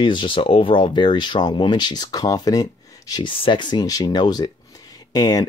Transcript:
She is just an overall very strong woman. She's confident, she's sexy, and she knows it. And